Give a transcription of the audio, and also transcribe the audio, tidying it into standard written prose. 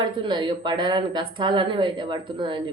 పడుతున్నారు. ఇక పడరాని కష్టాలన్నీ అయితే పడుతున్నారు అని.